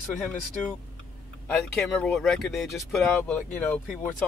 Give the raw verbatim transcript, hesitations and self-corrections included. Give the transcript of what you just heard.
With him and Stoop. I can't remember what record they just put out, but, like, you know, people were talking.